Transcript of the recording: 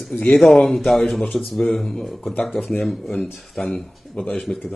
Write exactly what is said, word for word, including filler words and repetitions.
Jeder, der euch unterstützen will, Kontakt aufnehmen und dann wird euch mitgeteilt.